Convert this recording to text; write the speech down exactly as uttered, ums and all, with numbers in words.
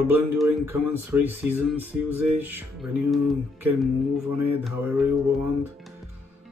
Problem during common three seasons usage, when you can move on it however you want.